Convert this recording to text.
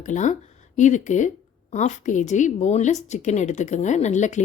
இதுக்கு 1/2 KG boneless chicken எடுத்துக்கோங்க. நல்லா க்ளீன்.